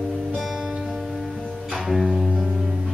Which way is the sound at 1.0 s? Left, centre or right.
Centre.